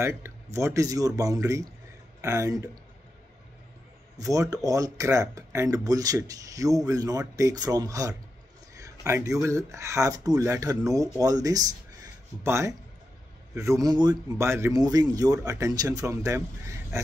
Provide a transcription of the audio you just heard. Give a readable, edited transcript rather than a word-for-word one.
What is your boundary and what all crap and bullshit you will not take from her, and you will have to let her know all this by removing your attention from them.